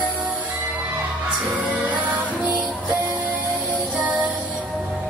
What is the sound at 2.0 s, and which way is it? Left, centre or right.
Music, centre.